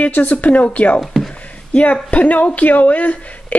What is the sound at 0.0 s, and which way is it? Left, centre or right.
A woman's voice, left.